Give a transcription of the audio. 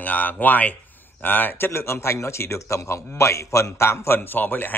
ngoài. Đấy, chất lượng âm thanh nó chỉ được tầm khoảng 7 phần 8 phần so với lại hàng.